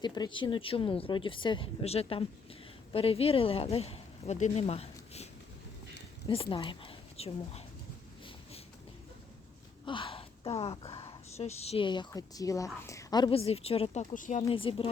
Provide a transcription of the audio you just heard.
Причину чому. Вроді все вже там перевірили, але води нема. Не знаємо чому. Ах, так, що ще я хотіла? Арбузи вчора також я не зібрала.